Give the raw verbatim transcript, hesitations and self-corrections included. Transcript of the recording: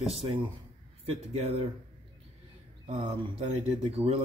This thing fit together. Um, then I did the Gorilla.